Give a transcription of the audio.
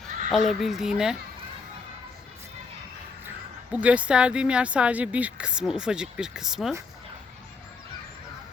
Alabildiğine. Bu gösterdiğim yer sadece bir kısmı, ufacık bir kısmı.